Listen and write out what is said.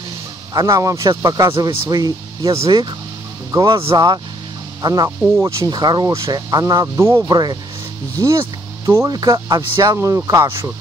Она вам сейчас показывает свой язык, глаза. Она очень хорошая, она добрая. Ест только овсяную кашу.